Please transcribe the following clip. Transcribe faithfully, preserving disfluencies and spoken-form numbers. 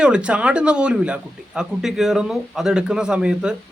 ഉള്ളൂ, ചാടുന്ന പോലുമില്ല ആ കുട്ടി. ആ കുട്ടി കയറുന്നു, അതെടുക്കുന്ന സമയത്ത്.